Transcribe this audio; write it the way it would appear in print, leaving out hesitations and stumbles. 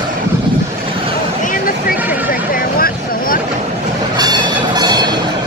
And the freight train's right there. What the luck?